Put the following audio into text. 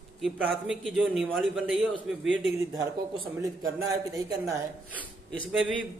कि प्राथमिक की जो नियमावली बन रही है उसमें बीएड डिग्री धारकों को सम्मिलित करना है कि नहीं करना है। इसमें भी।